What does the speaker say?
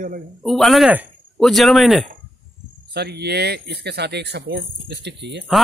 वो अलग है, वो जर्मन है। सर ये इसके साथ एक सपोर्ट स्टिक चाहिए। हाँ।